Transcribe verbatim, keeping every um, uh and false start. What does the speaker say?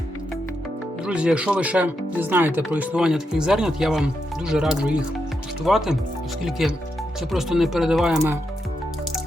Друзі, якщо ви ще не знаєте про існування таких зернят, я вам дуже раджу їх куштувати, оскільки це просто непередаваєме.